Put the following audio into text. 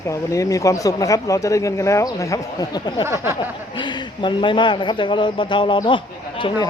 ก็วันนี้มีความสุขนะครับ เราจะได้เงินกันแล้วนะครับ มันไม่มากนะครับ แต่ก็บรรเทาเราเนาะช่วงนี้